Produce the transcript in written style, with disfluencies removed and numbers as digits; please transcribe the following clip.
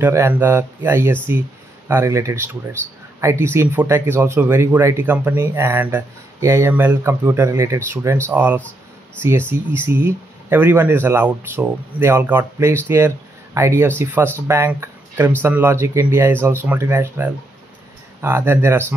And the ISC related students. ITC Infotech is also a very good IT company, and AIML computer related students, all CSE, ECE, everyone is allowed. So they all got placed here. IDFC First Bank, Crimson Logic India is also multinational. Then there are